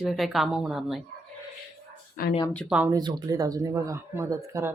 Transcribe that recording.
काही कामं होणार नाही. आणि आमचे पाहुणे झोपलेत अजूनही बघा, मदत करा.